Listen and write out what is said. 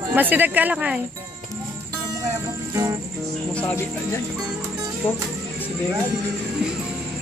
Masidag ka lang ay. Masabi na dyan. Po, si David.